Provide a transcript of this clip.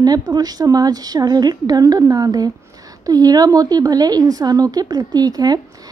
उन्हें पुरुष समाज शारीरिक दंड ना दे। तो हीरा मोती भले इंसानों के प्रतीक हैं।